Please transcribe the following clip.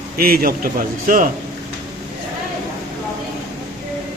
এই যে অক্টোপাস দেখছো?